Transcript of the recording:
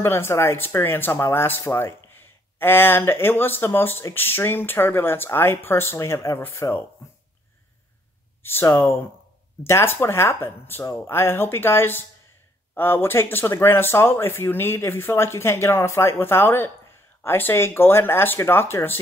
Turbulence that I experienced on my last flight. And it was the most extreme turbulence I personally have ever felt. So that's what happened. So I hope you guys will take this with a grain of salt. If you feel like you can't get on a flight without it, I say go ahead and ask your doctor and see.